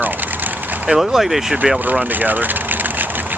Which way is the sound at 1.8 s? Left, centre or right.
Right.